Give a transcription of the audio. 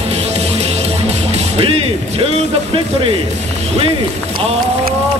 Dream to the victory. We are.